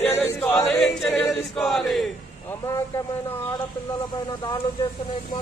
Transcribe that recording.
అమాయకమైన ఆడపిల్లల పైన దాడులు చేస్తున్న.